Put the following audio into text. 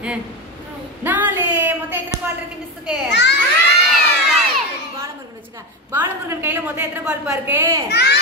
4. மொத்தம் எத்தனை பால் இருக்கு மிஸ்ஸுக்கு? பாலமுருகன் வச்சுக்க. பாலமுருகன் கையில மொத்தம் எத்தனை பால் இருக்கு?